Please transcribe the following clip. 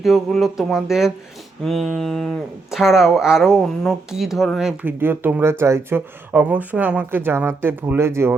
ভিডিওগুলো তোমাদের ছাড়াও আরও অন্য কী ধরনের ভিডিও তোমরা চাইছো অবশ্যই আমাকে জানাতে ভুলে যেও।